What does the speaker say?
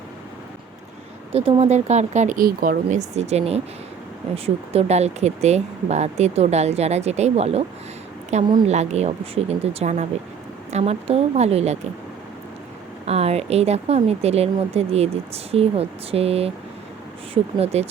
তো তোমাদের কার কার এই গরমের সিজনে শুক্তো ডাল খেতে বা তেতো ডাল যারা যেটাই বলো কেমন লাগে অবশ্যই কিন্তু জানাবে। আমার তো ভালোই লাগে। আর এই দেখো আমি তেলের মধ্যে দিয়ে দিচ্ছি হচ্ছে শুকনো।